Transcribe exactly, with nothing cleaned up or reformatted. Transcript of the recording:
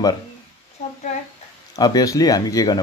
Subtract. Obviously हामी के गर्नु?